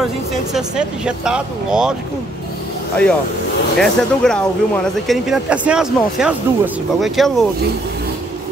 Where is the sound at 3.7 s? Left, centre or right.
Centre.